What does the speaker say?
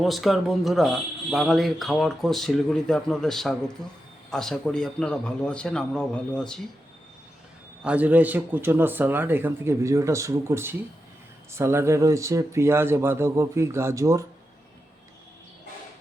নমস্কার বন্ধুরা, বাঙালির খাওয়ার খোঁজ শিলিগুড়িতে আপনাদের স্বাগত। আশা করি আপনারা ভালো আছেন, আমরাও ভালো আছি। আজ রয়েছে কুচনো স্যালাড, এখান থেকে ভিডিওটা শুরু করছি। স্যালাডে রয়েছে পেঁয়াজ, বাঁধাকপি, গাজর।